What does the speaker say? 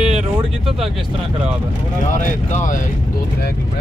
ایہہ روڈ کتھوں تک اس طرح خراب ہے؟ یار، ایداں آیا 2-3 کلومیٹر۔